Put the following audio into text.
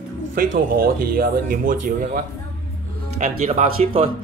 Phí thu hộ thì bên người mua chịu nha các bác. Em chỉ là bao ship thôi.